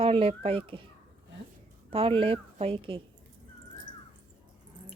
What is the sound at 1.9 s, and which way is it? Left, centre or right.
A woman's voice, right.